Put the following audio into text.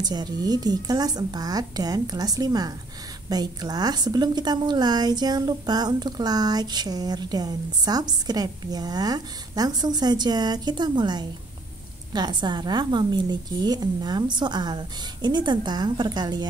Pelajari di kelas 4 dan kelas 5. Baiklah, sebelum kita mulai, jangan lupa untuk like, share, dan subscribe ya. Langsung saja kita mulai. Kak Sarah memiliki 6 soal. Ini tentang perkalian.